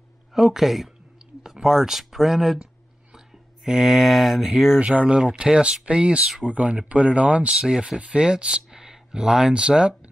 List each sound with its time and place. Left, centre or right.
0.3 s speech: centre
3.6 s mantra: centre
4.7 s speech: right
7.5 s speech: centre